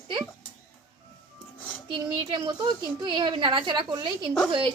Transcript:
3 মিনিটের মতো কিন্তু এইভাবে নাড়াচাড়া করলেই কিন্তু হয়ে।